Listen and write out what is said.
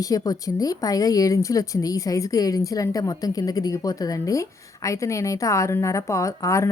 Shape వచ్చింది. పైగా 7 ఇంచులు వచ్చింది. ఈ సైజుకి 7 ఇంచులు అంటే మొత్తం కిందకి దిగిపోతుందండి. అయితే నేనైతే 6.5.